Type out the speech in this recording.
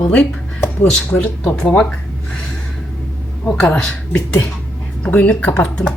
Ovalayıp bulaşıkları toplamak. O kadar. Bitti. Bugünlük kapattım.